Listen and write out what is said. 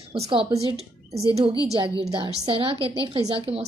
उसका ऑपोजिट ज़िद होगी जागीरदार। सरा कहते हैं ख़िज़ां के मौसम।